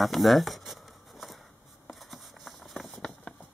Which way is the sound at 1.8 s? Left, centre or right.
Centre.